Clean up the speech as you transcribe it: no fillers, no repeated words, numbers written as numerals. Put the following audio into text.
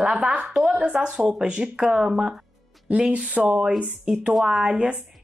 Lavar todas as roupas de cama, lençóis e toalhas.